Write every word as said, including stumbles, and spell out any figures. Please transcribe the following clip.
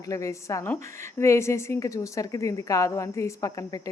వేసేసాను. వేసేసి ఇంకా చూసేసరికి దీనిది కాదు అని తీసి పక్కన పెట్టే.